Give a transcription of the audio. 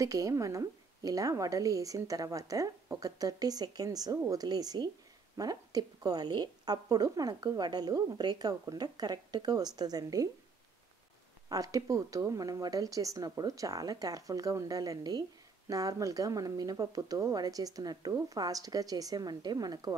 అందుకే మనం ఇలా వడలు వేసిన తర్వాత ఒక 30 సెకండ్స్ వదిలేసి మనం తిప్పుకోవాలి. అప్పుడు మనకు వడలు బ్రేక్ అవ్వకుండా కరెక్ట్గా వస్తుందండి. అరటి పువ్వుతో మనం వడలు చేస్తున్నప్పుడు చాలా కేర్ఫుల్గా ఉండాలండి. నార్మల్గా మనం మినపప్పుతో వడ చేస్తున్నట్టు ఫాస్ట్గా చేసామంటే మనకు